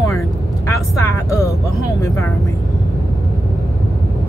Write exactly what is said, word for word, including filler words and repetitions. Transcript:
Outside of a home environment.